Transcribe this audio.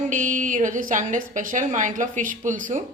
అండి, ఈరోజు Sunday special మా ఇంట్లో ఫిష్ పులుసు.